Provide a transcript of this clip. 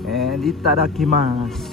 And itadakimasu.